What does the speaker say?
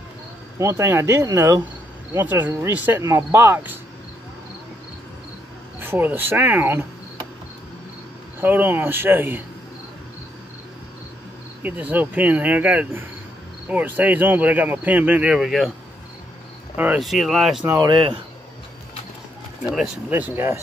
One thing I didn't know, once I was resetting my box for the sound, hold on, I'll show you. Get this little pin here. I got it where it stays on, but I got my pin bent. There we go. All right, see the lights and all that. Now listen, listen, guys.